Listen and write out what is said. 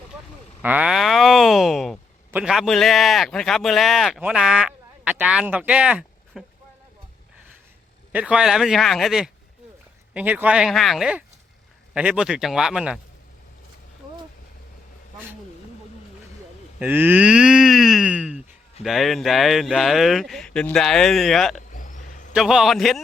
อ้าวเพิ่นขับมือแรกเพิ่นขับมือแรกหัวหน้าอาจารย์เฒ่าแก่ เฮ็ดควายหลายมันสิห่างไงดิ ยังเฮ็ดควายห่างๆเด้ แต่เฮ็ดบ่ถึกจังหวะมันน่ะ อี ได้ได้ได้เป็นได้นี่ฮะ เจ้าพ่อคอนเทนต์